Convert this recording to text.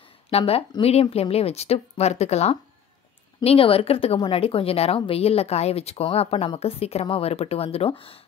நம்ம மீடியம் ஃப்ளேம்லேயே வச்சுட்டு வறுத்துக்கலாம். நீங்கள் வறுக்கிறதுக்கு முன்னாடி கொஞ்சம் நேரம் வெயிலில் காய வச்சுக்கோங்க. அப்போ நமக்கு சீக்கிரமாக வறுபட்டு வந்துடும்.